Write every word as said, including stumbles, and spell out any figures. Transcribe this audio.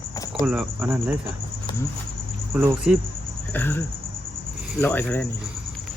คนละอันนั้นได้สะคนละหกสิบ ร้อยเท่าไหร่นี่?